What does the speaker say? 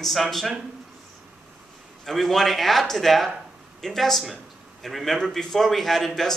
Consumption. And we want to add to that investment. And remember, before we had investment.